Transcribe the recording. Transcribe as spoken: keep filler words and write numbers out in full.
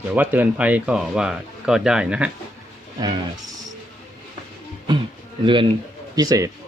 เดี๋ยวว่าเตือนภัยก็ว่าก็ได้นะฮะ อ่า เรือนพิเศษ